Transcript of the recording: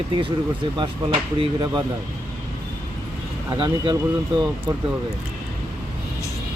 থেকে শুরু করছে বাঁশপালা কুড়ি করে বাঁধা, আগামীকাল পর্যন্ত করতে হবে।